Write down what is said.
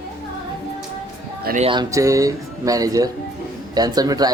आणि आमचे मॅनेजर, त्यांचा मी ट्राय.